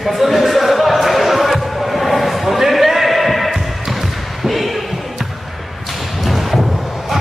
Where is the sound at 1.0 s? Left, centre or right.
Centre.